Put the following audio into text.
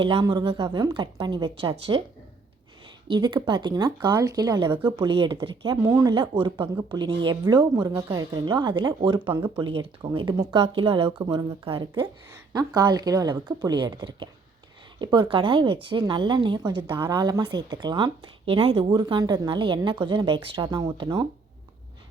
எல்லா முருங்கைக்காவையும் கட் பண்ணி வச்சாச்சு. இதுக்கு பார்த்திங்கன்னா 1/4 கிலோ அளவுக்கு புளி எடுத்திருக்கேன். 3ல் 1 பங்கு புளி. நீங்கள் எவ்வளோ முருங்கைக்காய் எடுக்கிறீங்களோ அதில் ஒரு பங்கு புளி எடுத்துக்கோங்க. இது 3/4 கிலோ அளவுக்கு முருங்கைக்காய் இருக்குது. நான் 1/4 கிலோ அளவுக்கு புளி எடுத்திருக்கேன். இப்போ ஒரு கடாய் வச்சு நல்லெண்ணெயை கொஞ்சம் தாராளமாக சேர்த்துக்கலாம். ஏன்னா இது ஊறுகான்றதுனால எண்ணெய் கொஞ்சம் நம்ம எக்ஸ்ட்ரா தான் ஊற்றணும்.